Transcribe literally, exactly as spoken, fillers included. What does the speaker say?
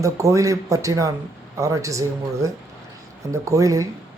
அந்த கோவிலை பற்றி நான் ஆராய்ச்சி செய்யும் பொழுது அந்த கோயிலில்.